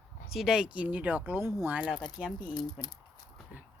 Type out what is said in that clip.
สิได้กินอยู่ดอกลงหัวแล้วกระเทียมพี่อิงเพิ่น